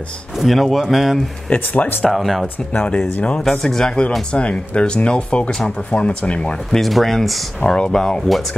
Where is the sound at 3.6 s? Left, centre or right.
Centre.